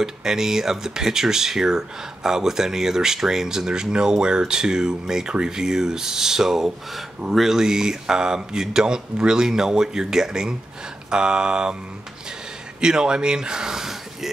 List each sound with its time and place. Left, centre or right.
0.0 s speech: centre
12.8 s speech: centre